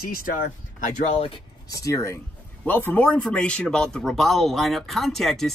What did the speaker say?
C-Star hydraulic steering. Well, for more information about the Robalo lineup, contact us